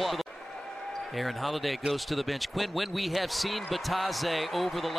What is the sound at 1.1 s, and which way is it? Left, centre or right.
Speech, centre.